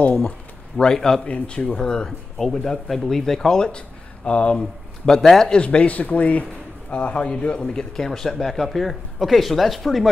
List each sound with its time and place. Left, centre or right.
0.7 s speech: centre
1.2 s speech: left
5.0 s speech: centre
5.6 s speech: left; by 10.0 s centre